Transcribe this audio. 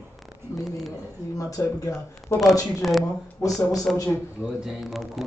Me neither. You my type of guy. What about you, J-Mo? What's up? What's up with you? Lil J-Mo.